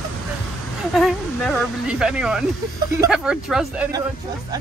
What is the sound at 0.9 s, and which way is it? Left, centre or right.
Speech, centre.